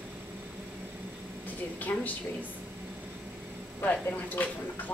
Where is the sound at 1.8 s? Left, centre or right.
Left.